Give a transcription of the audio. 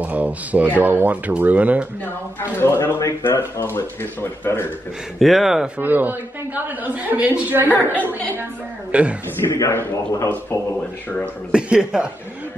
House, so do I want to ruin it? No. Well, it'll make that omelet taste so much better. Yeah, for real. Like, thank God it doesn't have insurance. See the guy at Waffle House pull a little Ensure out from his Yeah.